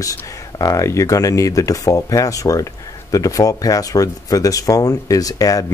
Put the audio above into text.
You're going to need the default password. The default password for this phone is admin.